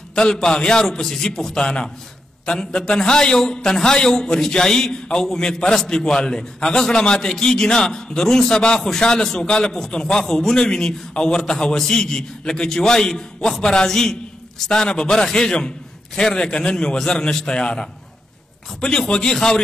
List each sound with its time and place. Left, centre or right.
0.1 s a man's voice: centre